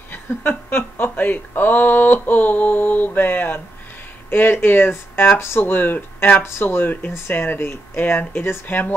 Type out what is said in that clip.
Like, oh man. It is absolute, absolute insanity. And it is Pamela.